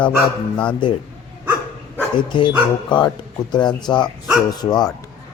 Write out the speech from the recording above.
नांदेड येथे मोकाट कुत्र्यांचा सुळसुळाट.